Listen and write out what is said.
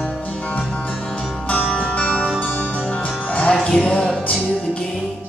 I get up to the gate.